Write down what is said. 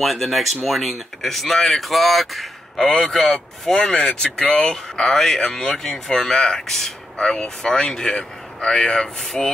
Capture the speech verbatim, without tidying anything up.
Went the next morning. It's nine o'clock. I woke up four minutes ago. I am looking for Max. I will find him. I have full